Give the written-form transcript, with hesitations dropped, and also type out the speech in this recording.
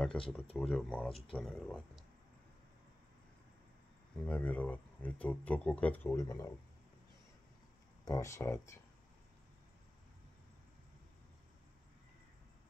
Jaka se petulja u mazu, to je nevjerovatno. Nevjerovatno. I to u toliko kratko vremena, par sati.